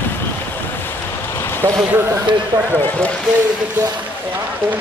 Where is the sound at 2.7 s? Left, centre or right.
Left.